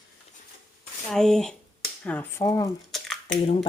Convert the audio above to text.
ไก่ห้าฟอง ตีลงไป